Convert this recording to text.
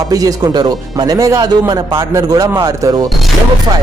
Copy చేసుకుంటారు. మనమే కాదు, మన పార్ట్నర్ కూడా మారుతారు. నెంబర్ 5.